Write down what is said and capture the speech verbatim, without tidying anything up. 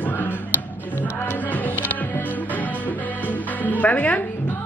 Where are we going?